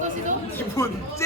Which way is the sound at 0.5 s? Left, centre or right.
Centre.